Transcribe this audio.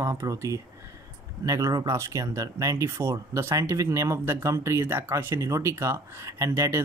वहाँ पर होती है क्लोरोप्लास्ट के अंदर। 94, the scientific name of the gum tree is the Acacia nilotica and that is